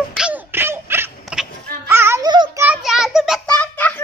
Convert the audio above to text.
आलू का जादू बेटा।